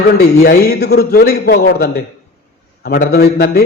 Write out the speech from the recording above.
చూడండి, ఈ ఐదుగురు జోలికి పోకూడదండి. అన్నమాట అర్థమవుతుందండి.